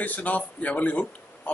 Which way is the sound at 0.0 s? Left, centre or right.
Left.